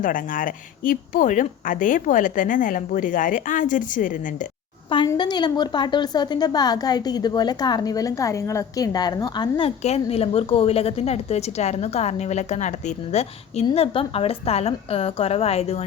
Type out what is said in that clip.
തുടങ്ങാറ്. ഇപ്പോഴും അതേപോലെ തന്നെ നിലമ്പൂരുകാർ ആചരിച്ചു വരുന്നുണ്ട്. പണ്ട് നിലമ്പൂർ പാട്ടുത്സവത്തിന്റെ ഭാഗമായിട്ട് ഇതുപോലെ കാർണിവലും കാര്യങ്ങളൊക്കെ ഉണ്ടായിരുന്നു. അന്നൊക്കെ നിലമ്പൂർ കോവിലകത്തിന്റെ അടുത്ത് വെച്ചിട്ടായിരുന്നു കാർണിവലൊക്കെ നടത്തിയിരുന്നത്. ഇന്നിപ്പം അവിടെ സ്ഥലം കുറവായതുകൊണ്ട്.